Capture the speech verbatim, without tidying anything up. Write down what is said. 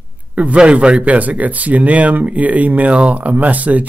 Very, very basic. It's your name, your email, a message.